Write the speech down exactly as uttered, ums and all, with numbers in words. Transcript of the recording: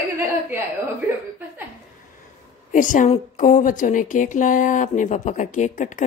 लगा के आए हो अभी अभी, पता है। फिर शाम को बच्चों ने केक लाया, अपने पापा का केक कट कर।